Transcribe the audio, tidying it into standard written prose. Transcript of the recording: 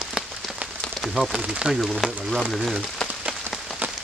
You can help it with your finger a little bit by rubbing it in.